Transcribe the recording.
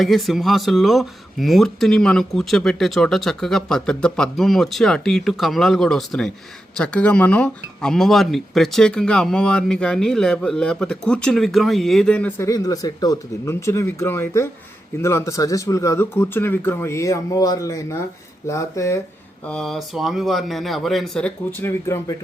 అలాగే సింహాసనంలో మూర్తిని మనం కూర్చోబెట్టే చోట చక్కగా పెద్ద పద్మం వచ్చి అటు ఇటు కమలాలు కూడా వస్తున్నాయి. చక్కగా మనం అమ్మవారిని ప్రత్యేకంగా అమ్మవారిని కానీ లేకపోతే కూర్చుని విగ్రహం ఏదైనా సరే ఇందులో సెట్ అవుతుంది. నుంచుని విగ్రహం అయితే ఇందులో అంత సజెస్టబుల్ కాదు. కూర్చుని విగ్రహం ఏ అమ్మవారినైనా లేకపోతే స్వామివారినైనా ఎవరైనా సరే కూర్చుని విగ్రహం.